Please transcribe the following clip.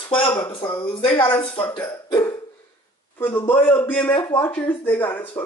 12 episodes. They got us fucked up. For the loyal BMF watchers, they got us fucked.